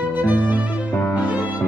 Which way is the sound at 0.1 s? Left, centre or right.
Right.